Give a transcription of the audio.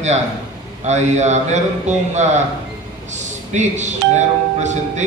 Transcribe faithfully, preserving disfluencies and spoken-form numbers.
Yan ay uh, meron pong uh, speech, merong presentation.